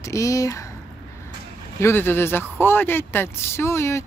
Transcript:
І люди туди заходять, танцюють.